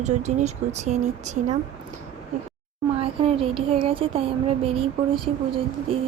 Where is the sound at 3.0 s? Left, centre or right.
Right.